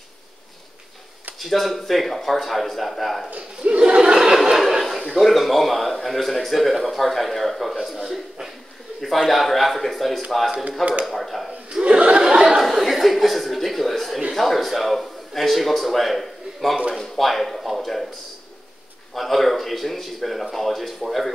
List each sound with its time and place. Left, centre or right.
1.4 s a man's voice: centre
3.3 s chuckle: right
4.5 s a sound: centre
5.1 s a man's voice: centre
11.7 s chuckle: right
12.2 s a sound: centre
14.3 s speech: centre
19.1 s a man's voice: centre